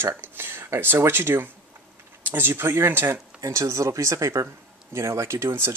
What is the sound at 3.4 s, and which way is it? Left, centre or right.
Speech, right.